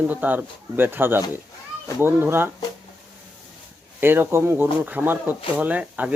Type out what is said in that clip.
কিন্তু তার ব্যথা যাবে। বন্ধুরা, এরকম গরুর খামার করতে হলে আগে।